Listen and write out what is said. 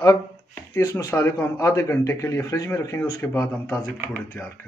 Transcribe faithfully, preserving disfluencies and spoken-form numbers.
अब इस मसाले को हम आधे घंटे के लिए फ्रिज में रखेंगे, उसके बाद हम ताज़े पकौड़े तैयार करेंगे।